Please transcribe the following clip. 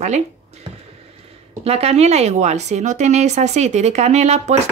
¿Vale? La canela igual, si no tenéis aceite de canela, pues.